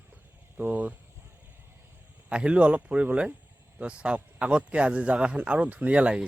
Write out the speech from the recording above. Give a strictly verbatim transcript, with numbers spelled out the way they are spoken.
তো আহিলোঁ অলপ ফুৰিবলৈ। তো চাওক, আগতকৈ আজি জেগাখন আৰু ধুনীয়া লাগিছে।